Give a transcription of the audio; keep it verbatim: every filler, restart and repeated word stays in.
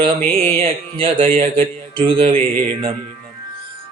പ്രമേയജ്ഞതയകറ്റുക വേണം.